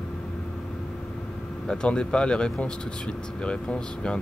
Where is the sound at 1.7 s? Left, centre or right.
Centre.